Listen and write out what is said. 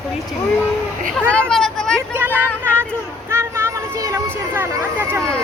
खरंच, इतक्या लांब ना अजून, कारण आम्हाला यायला उशीर झाला ना त्याच्यामुळे.